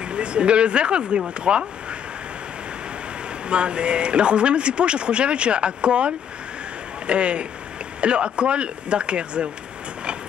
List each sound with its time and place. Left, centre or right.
0.1 s speech: right
3.4 s speech: right